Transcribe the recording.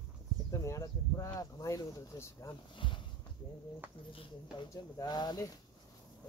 एकदम यहाँबाट चाहिँ पुरा घमाइलो हुँदो रहेछ घाम। बिहान बिहान सूर्य देख्न पाइन्छ मजाले।